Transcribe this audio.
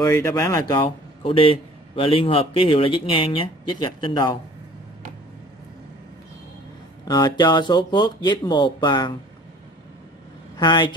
Đáp án là câu D. Và liên hợp ký hiệu là Z ngang nhé, Z gạch trên đầu. Cho số phức Z1 bằng 2.